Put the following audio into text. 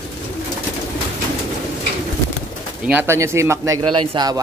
Ingatan nyo si Mac Negra Line sa